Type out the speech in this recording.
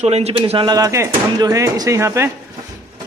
16 inch पे निशान लगा के हम जो है इसे यहाँ पे।